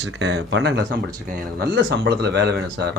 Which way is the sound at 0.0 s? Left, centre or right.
Right.